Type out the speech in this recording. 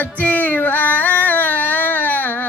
Jiwa.